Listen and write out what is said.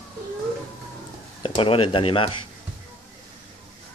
T'as pas le droit d'être dans les marches.